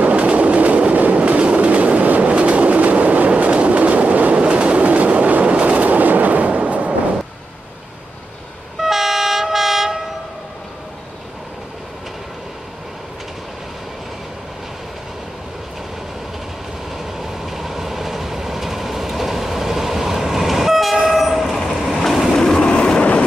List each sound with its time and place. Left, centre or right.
0.0 s train: right
8.7 s train: centre
16.9 s train: centre
22.7 s train: left